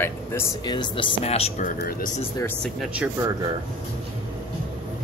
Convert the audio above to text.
Right, this is the Smashburger. This is their signature burger.